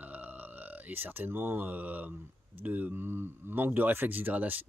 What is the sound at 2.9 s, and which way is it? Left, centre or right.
Speech, right.